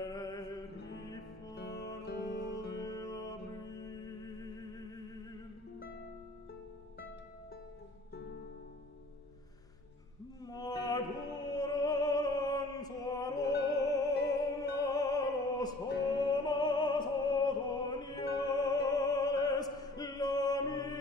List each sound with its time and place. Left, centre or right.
0.0 s music: centre
1.5 s music: left
2.8 s music: centre
10.4 s music: centre